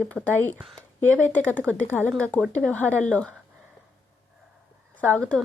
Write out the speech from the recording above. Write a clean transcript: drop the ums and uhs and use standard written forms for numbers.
పోతాయి. ఏవైతే గత కొద్ది కాలంగా కోర్టు వ్యవహారాల్లో సాగుతూ